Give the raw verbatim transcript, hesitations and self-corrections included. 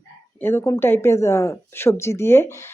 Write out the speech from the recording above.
এরকম টাইপের সবজি দিয়ে।